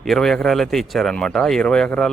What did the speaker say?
20 ఎకరాలు అయితే ఇచ్చారనమాట. 20 ఎకరాలు.